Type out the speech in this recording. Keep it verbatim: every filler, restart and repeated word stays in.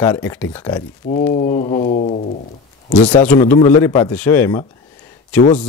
کار acting ښکاري. زه ستاسو نه دومره لرې پاتې شوی یم چې اوس.